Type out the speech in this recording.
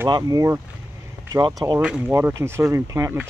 A lot more drought tolerant and water conserving plant material.